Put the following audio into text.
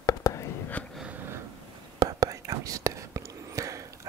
Bye bye. Bye bye. Ah oui, Steph.